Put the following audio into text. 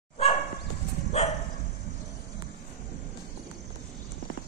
(no speech)